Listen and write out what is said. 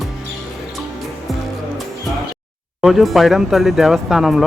రోజు పైడమ్మ తల్లి దేవస్థానంలో.